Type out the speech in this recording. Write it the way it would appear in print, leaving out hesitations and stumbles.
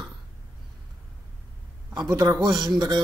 Από 300 με τα.